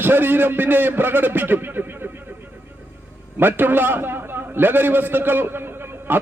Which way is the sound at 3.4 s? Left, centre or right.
Right.